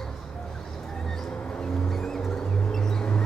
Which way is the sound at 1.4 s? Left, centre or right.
Left.